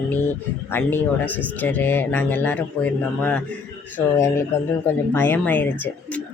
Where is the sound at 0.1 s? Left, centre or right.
Centre.